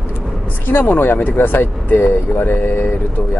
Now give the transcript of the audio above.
好きなものをやめてくださいって言われると、や